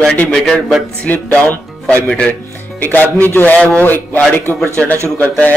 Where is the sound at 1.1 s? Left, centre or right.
Left.